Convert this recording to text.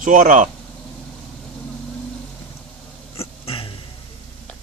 Suoraan.